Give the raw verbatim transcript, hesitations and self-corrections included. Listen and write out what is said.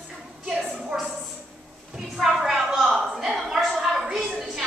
Let's go get us some horses. Be proper outlaws, and then the marshal will have a reason to challenge.